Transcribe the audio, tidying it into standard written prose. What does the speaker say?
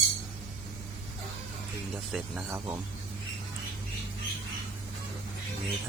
ถึงจะเสร็จนะครับผม มี